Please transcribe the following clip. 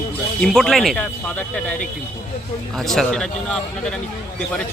Import লাইনের? ফাদারটা direct import. আচ্ছা দাদা। সেটার জন্য আপনাদের আমি পেপারে।